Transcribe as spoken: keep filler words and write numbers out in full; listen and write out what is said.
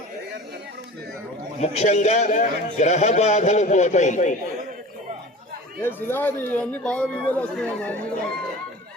ముఖ్యంగా గ్రహ బాధలు పోతాయి. ఏ సుధా, ఇవన్నీ బాగా వీడియోలు వస్తున్నాయి.